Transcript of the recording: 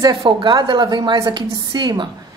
É folgada, ela vem mais aqui de cima.